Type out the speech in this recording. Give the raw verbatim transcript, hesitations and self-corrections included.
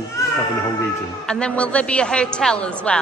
Covering the whole region. And then will there be a hotel as well?